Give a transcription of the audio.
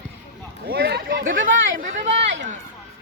Ой, Артем! Вибиваємо, вибиваємо.